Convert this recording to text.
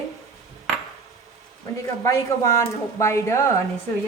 วันนี้ก็ใบกะวานหกใบเด้อ อันนี้ซื้อ